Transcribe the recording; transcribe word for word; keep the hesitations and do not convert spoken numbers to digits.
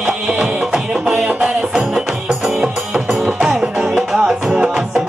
निर्भय दर्शन देके। कह रविदास।